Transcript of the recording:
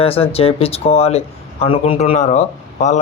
చేయించుకోవాలి అనుకుంటున్నారో వాళ్ళ.